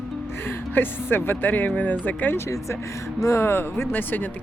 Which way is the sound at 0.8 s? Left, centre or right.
Left.